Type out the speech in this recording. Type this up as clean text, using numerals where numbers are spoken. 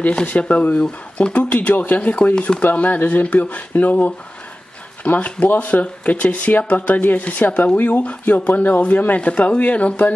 3DS sia per Wii U, con tutti i giochi, anche quelli di Super Mario, ad esempio il nuovo Smash Bros che c'è sia per 3DS sia per Wii U, io prenderò ovviamente per Wii U e non per.